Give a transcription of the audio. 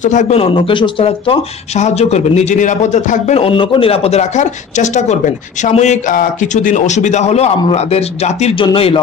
থাকবেন, অন্যকে সুস্থ রাখতেও সাহায্য করবেন। নিজে নিরাপদে থাকবেন, অন্যকেও নিরাপদে রাখার চেষ্টা করবেন। সাময়িক কিছুদিন অসুবিধা হলেও আমাদের জাতির জন্য এই।